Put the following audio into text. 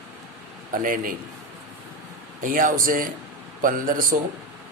અને નીલ. અહીંયા આવશે 1500.